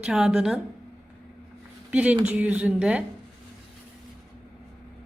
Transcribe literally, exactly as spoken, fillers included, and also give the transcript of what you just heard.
Kağıdının birinci yüzünde.